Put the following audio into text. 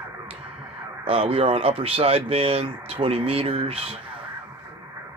We are on upper sideband, 20 meters.